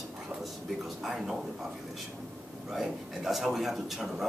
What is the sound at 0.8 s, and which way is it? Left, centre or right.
Speech, centre.